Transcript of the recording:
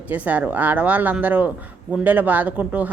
వచ్చేశారు. ఆడవాళ్ళందరూ గుండెలు బాదుకుంటూ.